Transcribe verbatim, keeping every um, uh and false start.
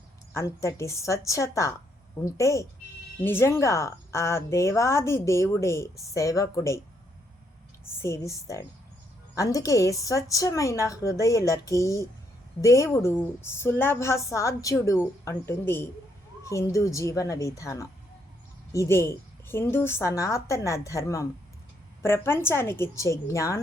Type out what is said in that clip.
అంతటి స్వచ్ఛత ఉంటే నిజంగా ఆ దేవాది దేవుడే సేవకుడై సేవిస్తాడు. అందుకే స్వచ్ఛమైన హృదయులకి దేవుడు సులభ సాధ్యుడు అంటుంది హిందూ జీవన విధానం. ఇదే హిందూ సనాతన ధర్మం ప్రపంచానికిచ్చే జ్ఞానం.